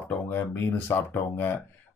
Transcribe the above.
சாப்பிட்டவங்க, மீன் சாப்பிட்டவங்க,